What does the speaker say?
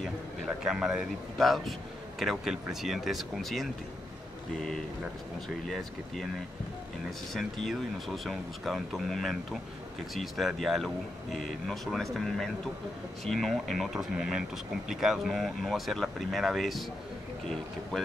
De la Cámara de Diputados. Creo que el presidente es consciente de las responsabilidades que tiene en ese sentido y nosotros hemos buscado en todo momento que exista diálogo, no solo en este momento, sino en otros momentos complicados. No va a ser la primera vez que pueda.